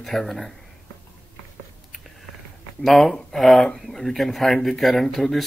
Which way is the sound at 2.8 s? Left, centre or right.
Centre.